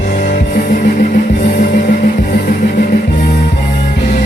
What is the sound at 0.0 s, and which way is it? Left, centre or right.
Music, left.